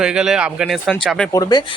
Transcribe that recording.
হয়ে গেলে আফগানিস্তান চাপে পড়বে।